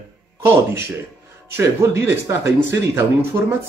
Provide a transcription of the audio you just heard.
codice, cioè vuol dire è stata inserita un'informazione.